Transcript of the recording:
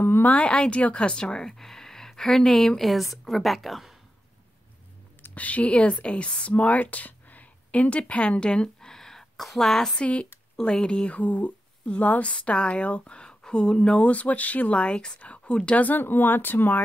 My ideal customer, her name is Rebecca. She is a smart, independent, classy lady who loves style, who knows what she likes, who doesn't want to